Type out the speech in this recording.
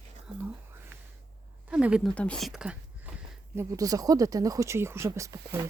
А ну. Та не видно, там сітка. Не буду заходити, не хочу їх уже безпокоїти.